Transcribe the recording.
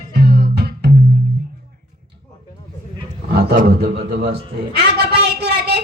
आता भद भद वाजते. अगं बाई, तुला ते.